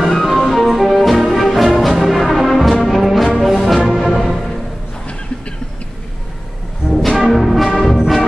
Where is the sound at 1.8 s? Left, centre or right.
Centre.